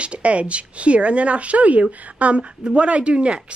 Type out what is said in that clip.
Edge here, and then I'll show you what I do next.